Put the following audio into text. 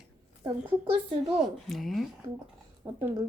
그다음 쿠쿠스도 네. 어떤 물.